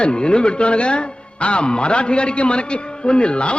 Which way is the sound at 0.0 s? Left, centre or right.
Left.